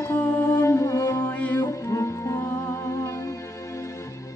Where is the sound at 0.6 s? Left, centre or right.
Left.